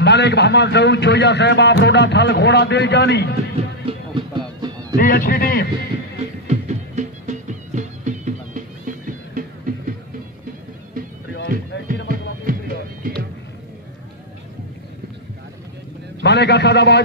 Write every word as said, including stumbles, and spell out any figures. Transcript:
Malik Mohammad Zahoor Choiya साहब आप रोडा थल घोड़ा दिल जानी दी अच्छी टीम। मालिक असद।